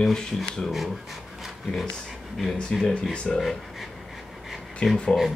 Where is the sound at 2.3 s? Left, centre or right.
Centre.